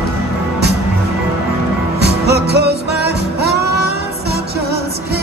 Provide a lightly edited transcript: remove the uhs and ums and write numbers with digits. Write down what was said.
I close my eyes, I just can't.